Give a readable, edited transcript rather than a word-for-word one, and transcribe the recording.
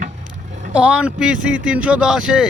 1 PC 310-এ।